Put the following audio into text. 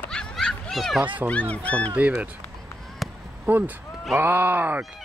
Das Pass von David. Und Mark.